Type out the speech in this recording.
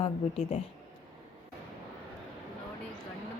ಆಗಿಬಿಟ್ಟಿದೆ. ನೋಡಿ, ಗಂಡು.